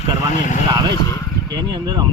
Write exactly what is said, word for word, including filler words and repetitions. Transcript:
કરવાની અંદર આવે છે. એની અંદર.